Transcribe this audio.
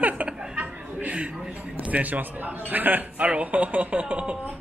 出演しますか？ハロー。